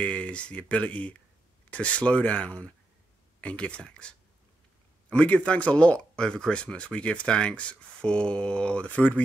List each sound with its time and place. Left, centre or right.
0.0 s speech: centre
5.1 s speech: centre